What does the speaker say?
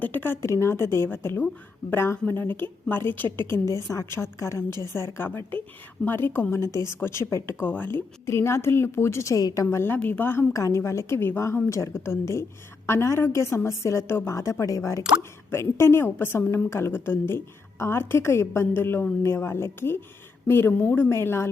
మొదటగా త్రినాథ దేవతలు బ్రాహ్మణునికి మర్రి చెట్టు కిందే సాక్షాత్కారం చేశారు కాబట్టి మర్రి కొమ్మను తీసుకొచ్చి పెట్టుకోవాలి. త్రినాథులను పూజ చేయటం వల్ల వివాహం కాని వాళ్ళకి వివాహం జరుగుతుంది. అనారోగ్య సమస్యలతో బాధపడే వారికి వెంటనే ఉపశమనం కలుగుతుంది. ఆర్థిక ఇబ్బందుల్లో ఉండే వాళ్ళకి మీరు 3 మేళాలు.